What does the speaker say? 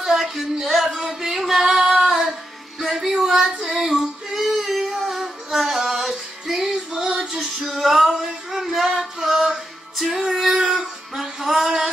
That could never be mine. Maybe one day you'll realize these words you should always remember. To you, my heart.